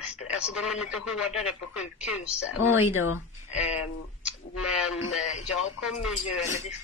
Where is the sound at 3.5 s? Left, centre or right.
Left.